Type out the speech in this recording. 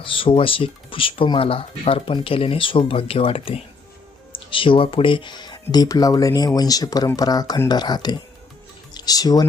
सुवासिक पुष्पमाला अर्पण केल्याने सौभाग्य वाढते. शिवापुढे दीप लावल्याने वंशपरंपरा अखंड राहते. शिवन.